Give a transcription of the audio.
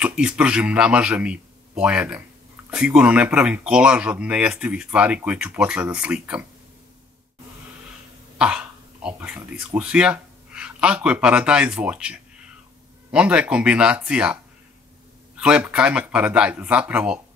Ispržim, namažem i pojedem. Sigurno ne pravim kolaž od nejestivih stvari koje ću posle da slikam. Ah, opasna diskusija. Ako je paradajz voće, onda je kombinacija hleb, kajmak, paradajz zapravo.